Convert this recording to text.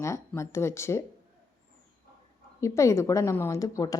மத்து வச்சு. இப்போ இது கூட நம்ம வந்து போட்டுடலாம்.